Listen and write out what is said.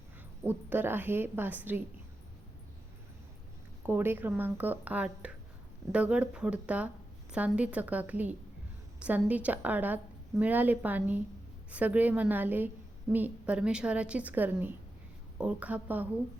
उत्तर आहे बासरी. कोडे क्रमांक 8. दगड फोडता चांदी चकाकली, चांदीच्या आडात मिळाले पाणी, सगळे म्हणाले मी परमेश्वराचीच करणी. ओळखा पाहू.